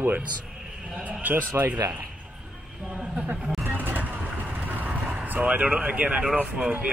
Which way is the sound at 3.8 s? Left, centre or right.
Right.